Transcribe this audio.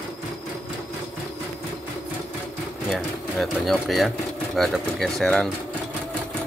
Ya, kelihatannya oke ya, nggak ada pergeseran.